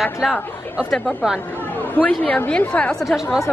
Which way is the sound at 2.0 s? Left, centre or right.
Centre.